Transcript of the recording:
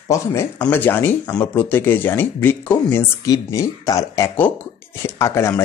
প্রথমে আমরা জানি, আমরা প্রত্যেকেই জানি বৃক্ক মিন্স কিডনি, তার একক আকারে আমরা